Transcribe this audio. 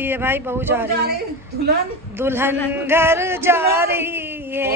है भाई, बहू जा रही है, दुल्हन घर जा रही है।